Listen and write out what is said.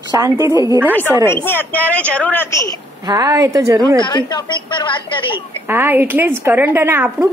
શાંતિ થઈ ગઈ ને? સરસ. અત્યારે જરૂર હતી. હા, એ તો જરૂર હતી. ટોપિક પર વાત કરી. હા, એટલે જ કરંટ અને આપણું.